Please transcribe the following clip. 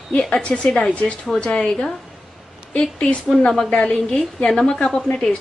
ये अच्छे से डाइजेस्ट हो जाएगा। 1 टीस्पून नमक डालेंगे या नमक आप अपने टेस्ट।